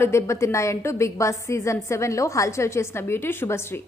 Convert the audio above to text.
దెబ్బతిన్నాయంటూ big boss season 7లో హల్చల్ చేసిన beauty Subhashree.